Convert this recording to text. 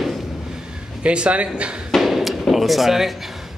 Can you sign it? I will sign it.